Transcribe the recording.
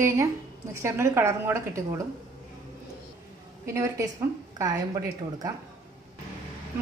കഴിഞ്ഞാൽ മിക്സറിനൊരു കളറും കൂടെ കിട്ടിക്കോളും. പിന്നെ ഒരു ടീസ്പൂൺ കായം പൊടി ഇട്ട് കൊടുക്കാം.